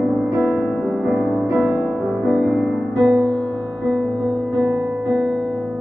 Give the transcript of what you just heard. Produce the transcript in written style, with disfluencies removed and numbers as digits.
(no speech)